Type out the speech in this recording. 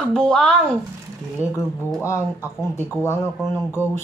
Buang. Dili ko buang, akong diguang ako ng ghost.